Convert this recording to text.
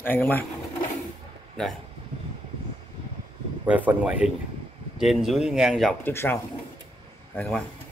Đây các bác. Đây. Về phần ngoại hình, trên dưới ngang dọc trước sau. Đây các bác.